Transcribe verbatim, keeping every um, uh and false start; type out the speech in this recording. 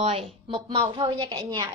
Rồi, một màu thôi nha cả nhà.